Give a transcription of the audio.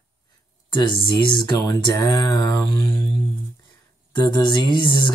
Disease is going down. The disease is